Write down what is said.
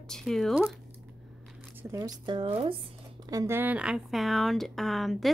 2. So there's those. And then I found this.